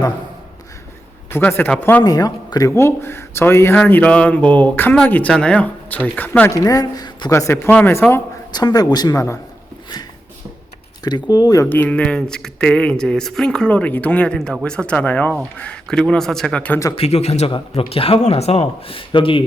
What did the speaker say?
원. 부가세 다 포함이에요. 그리고 저희 한 이런 뭐 칸막이 있잖아요. 저희 칸막이는 부가세 포함해서 1150만 원. 그리고 여기 있는 그때 이제 스프링클러를 이동해야 된다고 했었잖아요. 그리고 나서 제가 견적 비교 견적 이렇게 하고 나서 여기.